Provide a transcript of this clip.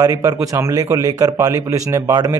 पर कुछ हमले को लेकर पाली पुलिस ने बाड़मेर।